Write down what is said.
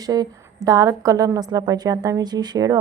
Dark colour नसला पाहिजे. आता मी जी शेड.